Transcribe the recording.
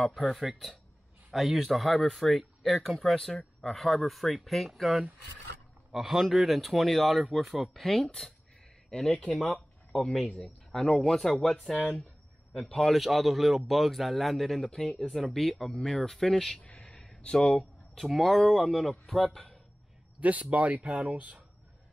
Perfect. I used a Harbor Freight air compressor, a Harbor Freight paint gun, $120 worth of paint, and it came out amazing. I know once I wet sand and polish all those little bugs that landed in the paint, it's gonna be a mirror finish. So tomorrow I'm gonna prep this body panels.